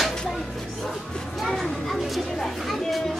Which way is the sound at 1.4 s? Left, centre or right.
Centre.